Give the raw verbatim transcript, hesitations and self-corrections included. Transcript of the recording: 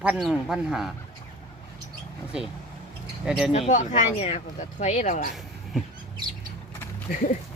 พันหนึ่งพันห้าจังซี่แต่เดี๋ยวนี้ เฉพาะค่าหญ้าข้อยก็ถอยแล้วล่ะ